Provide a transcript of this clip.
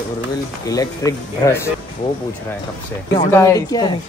Urvil electric brush वो पूछ रहा है कब से। ऑटोमेटिक क्या है?